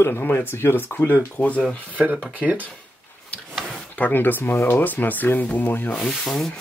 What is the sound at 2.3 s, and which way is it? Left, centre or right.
Speech, right.